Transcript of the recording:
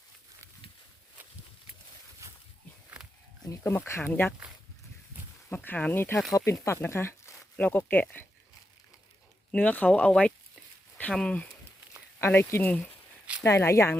อันนี้ก็มะขามยักษ์ มะขามนี่ถ้าเขาเป็นฝักนะคะ เราก็แกะ เนื้อเขาเอาไว้ ทำ อะไรกิน ได้หลายอย่าง